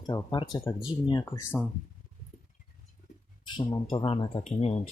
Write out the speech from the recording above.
Te oparcia tak dziwnie jakoś są przymontowane, takie, nie wiem, czy